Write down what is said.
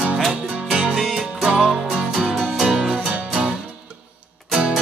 Had to keep me a cross to the shoulder.